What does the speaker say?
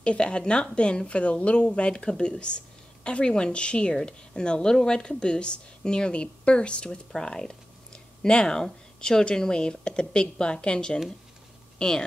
If it had not been for the little red caboose. Everyone cheered, and the little red caboose nearly burst with pride. Now, children wave at the big black engine and